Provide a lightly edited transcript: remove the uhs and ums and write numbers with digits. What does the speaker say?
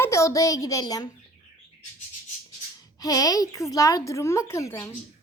Hadi odaya gidelim. Hey kızlar, durun bakalım.